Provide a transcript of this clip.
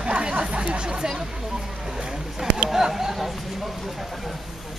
Wir haben das Zeug schon zusammengenommen.